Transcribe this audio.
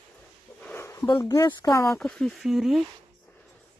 Bal geeskan waan ka fiifiiriyey.